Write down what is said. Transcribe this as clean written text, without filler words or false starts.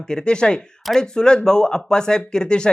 कीर्तिशाही आणि चुलत भाऊ अप्पासाहेब कीर्तिशाही.